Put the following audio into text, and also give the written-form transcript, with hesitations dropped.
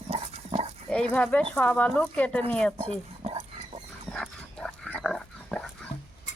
এইভাবে সব আলু কেটে নিয়েছি।